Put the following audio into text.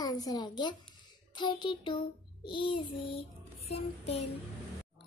Answer आ गया 32। Easy, simple.